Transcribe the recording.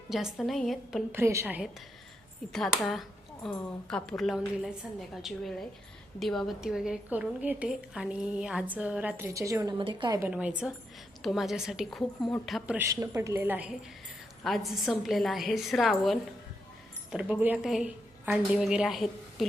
जास्त नाही आहेत पण फ्रेश आहेत. इथं आता कापूर लावून दिला आहे, संध्याकाळची वेळ आहे. दिवाबत्ती वगैरे करून घेते आणि आज रात्रीच्या जेवणामध्ये काय बनवायचं तो माझ्यासाठी खूप मोठा प्रश्न पडलेला आहे. आज संपलेला आहे श्रावण, तर बघूया काही अंडी वगैरे आहेत.